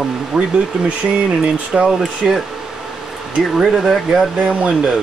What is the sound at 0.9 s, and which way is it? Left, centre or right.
Speech, right.